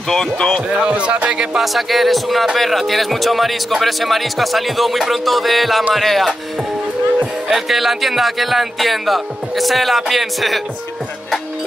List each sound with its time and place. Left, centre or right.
0.1 s speech: centre
0.7 s speech: right
1.6 s speech: centre
7.4 s speech: centre